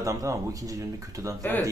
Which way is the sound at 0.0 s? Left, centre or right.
Right.